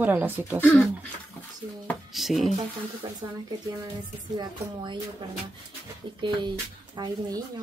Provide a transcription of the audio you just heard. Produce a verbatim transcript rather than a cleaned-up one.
La situación. Sí. Sí. Hay bastantes personas que tienen necesidad como ellos, ¿verdad? Y que hay niños.